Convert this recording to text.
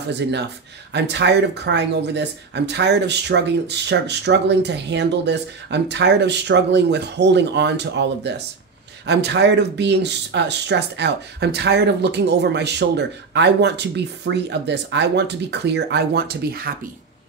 Is enough. I'm tired of crying over this. I'm tired of struggling to handle this. I'm tired of struggling with holding on to all of this. I'm tired of being stressed out. I'm tired of looking over my shoulder. I want to be free of this. I want to be clear. I want to be happy.